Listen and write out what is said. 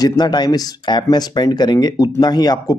जितना टाइम इस ऐप में स्पेंड करेंगे उतना ही आपको